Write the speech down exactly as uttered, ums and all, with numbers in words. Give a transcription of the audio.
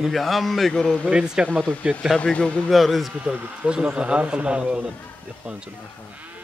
Hamma ko'radi. Rediska qimmat bo'lib ketdi. Kopeyka bo'lib ketdi, redis ko'tarilib ketdi. Shunaqa har xil holat bo'ladi dehqonchilik.